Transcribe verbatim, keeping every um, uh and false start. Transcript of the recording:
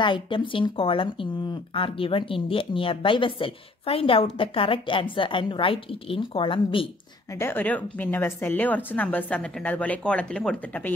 Items in column in are given in the nearby vessel. Find out the correct answer and write it in column B. എന്നിട്ട് ഒരു പിന്നെ വെസലിൽ കുറച്ച് numbers തന്നിട്ടുണ്ട്, അതുപോലെ കോളത്തിലും കൊടുത്തിട്ട്. അപ്പോൾ.